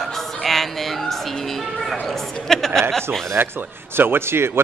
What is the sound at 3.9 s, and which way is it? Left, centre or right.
Speech, right.